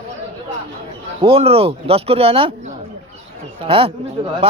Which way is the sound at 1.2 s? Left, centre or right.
Right.